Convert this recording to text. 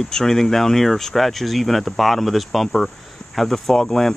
Or anything down here, scratches even at the bottom of this bumper. Have the fog lamp.